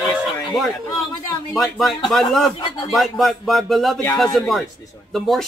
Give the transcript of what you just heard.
Mark, my love, my beloved cousin Mark. The more.